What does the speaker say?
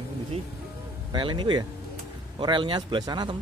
Ini sih rel ini ya. Oh, relnya sebelah sana teman.